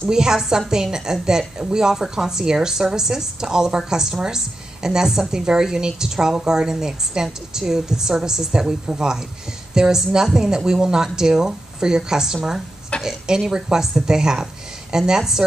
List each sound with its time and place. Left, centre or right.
0.1 s a woman's voice: centre